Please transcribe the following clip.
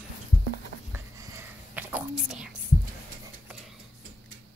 Gotta go upstairs.